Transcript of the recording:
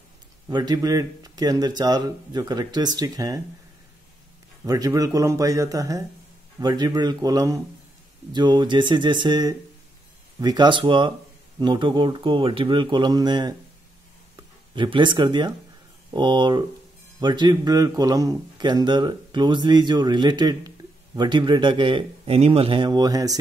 Vertebrate के अंदर चार जो करेक्टरिस्टिक हैं, वर्टिब्रल कॉलम पाया जाता है। वर्टिब्रल कॉलम जो जैसे जैसे विकास हुआ नोटोकॉर्ड को वर्टिब्रल कॉलम ने रिप्लेस कर दिया और वर्टिब्रल कॉलम के अंदर क्लोजली जो रिलेटेड वर्टिब्रेटा के एनिमल हैं वो हैं।